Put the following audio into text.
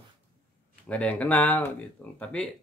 Nggak ada yang kenal gitu. Tapi